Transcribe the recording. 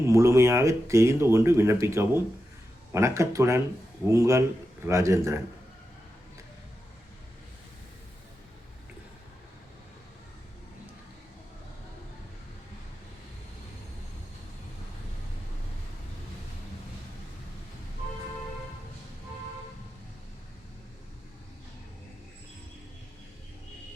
முழுமையாக தெரிந்து கொண்டு விண்ணப்பிக்கவும். வணக்கத்துடன் உங்கள் ராஜேந்திரன்.